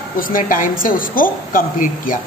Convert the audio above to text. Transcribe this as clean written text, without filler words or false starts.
उसने टाइम से उसको कंप्लीट किया।